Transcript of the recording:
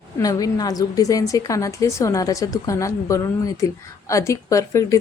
नवीन नाजूक डिझाईनचे कानातले सोनाराच्या दुकानात बनवून मिळतील. अधिक परफेक्ट.